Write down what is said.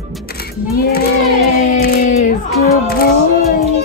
Yes, good boy.